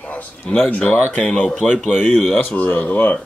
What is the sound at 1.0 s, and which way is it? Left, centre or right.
Speech, left.